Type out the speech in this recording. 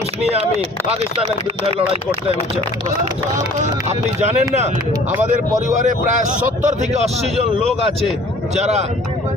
নিয়ে আমি পাকিস্তানের বিরুদ্ধে লড়াই করতে আমি প্রস্তুত। আপনি জানেন না, আমাদের পরিবারে প্রায় 70 থেকে 80 জন লোক আছে যারা।